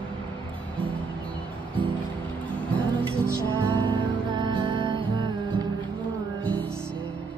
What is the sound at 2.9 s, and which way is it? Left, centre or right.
Music, right.